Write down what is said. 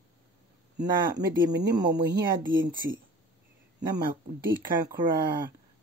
Na me deɛ menim wɔn hia adeɛ nti, na madi kan koraa.